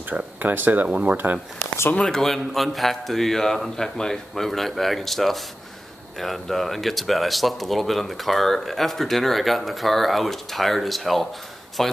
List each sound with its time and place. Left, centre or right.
0.4 s speech: right
0.8 s speech: right
1.1 s speech: right
2.0 s speech: centre